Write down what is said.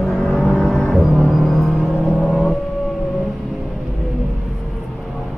(no speech)